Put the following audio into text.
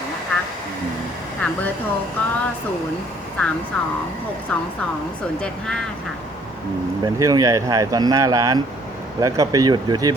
นะคะ ค่ะเบอร์โทรก็ 032622075 ค่ะ เป็นที่ลุงใหญ่ถ่ายตอนหน้าร้าน แล้วก็ไปหยุดอยู่ที่